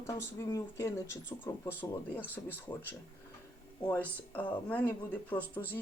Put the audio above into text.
Там собі в нього вкине, чи цукром посолодить, як собі схоче. Ось, а в мене буде просто.